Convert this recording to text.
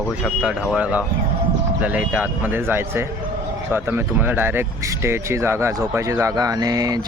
बघू शकता ढवळगाव, आपल्याला इथे आतमध्ये जायचं आहे. सो आता मी तुम्हाला डायरेक्ट स्टेची जागा, झोपायची जागा आणि.